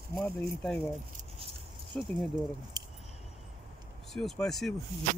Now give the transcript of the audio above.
Made in Taiwan. Что-то недорого. Все, спасибо.